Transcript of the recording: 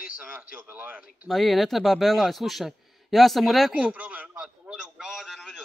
Nisam ja htio belaja nikad. Ma je, ne treba belaj, slušaj. Ja sam mu rekao. Problem, ja sam ovdje u gradu, vidio.